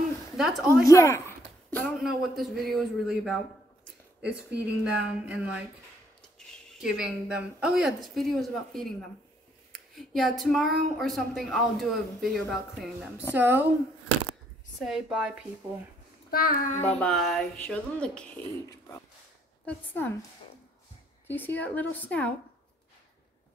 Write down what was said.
That's all I have. I don't know what this video is really about. It's feeding them and like giving them. Oh yeah, this video is about feeding them. Yeah, tomorrow or something, I'll do a video about cleaning them. So, say bye, people. Bye. Bye-bye. Show them the cage, bro. That's them. Do you see that little snout?